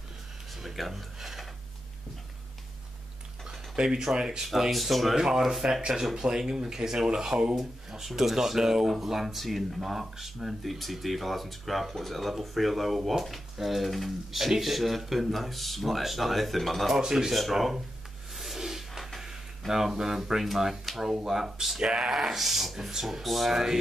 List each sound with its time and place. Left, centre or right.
0.6 s speech: centre
3.4 s speech: centre
4.5 s speech: centre
5.1 s speech: centre
7.5 s speech: centre
17.0 s speech: centre
18.3 s a sound: centre
19.1 s speech: centre